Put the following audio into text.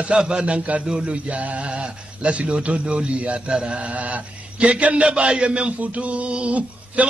Safa naŋ ka doolu jaa, lasiloo to doolu ye a tara. Kee kende baa ye meŋ futuu, feŋo